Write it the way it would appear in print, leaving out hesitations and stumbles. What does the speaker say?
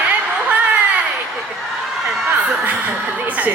不会，很棒，很厉害。